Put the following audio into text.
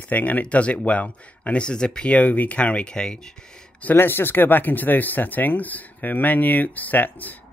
Thing, and it does it well. And this is the Peovi carry cage. So let's just go back into those settings. Go menu, set.